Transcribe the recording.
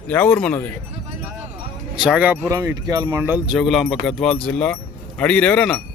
Yeah ఊరు మనది? చాగాపురం, ఇటిక్యాల మండల్, జోగులాంబ గద్వాల్ జిల్లా. అడిగిరు ఎవరైనా?